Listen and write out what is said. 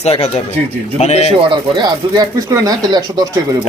রাখা যাবে। জি জি, যদি বেশি অর্ডার করে। আর যদি এক পিস করে নেয় তাহলে 110 টাকা করে।